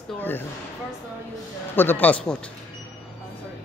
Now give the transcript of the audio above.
Store. Yeah. First, use the For the passport. Sorry.